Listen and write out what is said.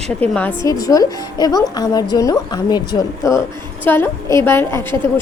সাথে মাছের ঝোল এবং আমার জন্য আমের ঝোল। তো চলো এবার একসাথে বসে।